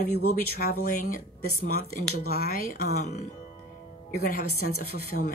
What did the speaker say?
You will be traveling this month in July. You're going to have a sense of fulfillment.